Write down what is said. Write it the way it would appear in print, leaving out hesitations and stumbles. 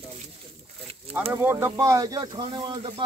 अरे वो डब्बा है क्या, खाने वाला डब्बा?